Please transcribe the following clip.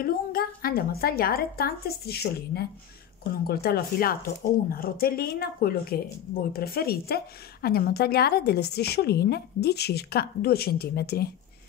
Lunga andiamo a tagliare tante striscioline. Con un coltello affilato o una rotellina, quello che voi preferite, andiamo a tagliare delle striscioline di circa 2 cm.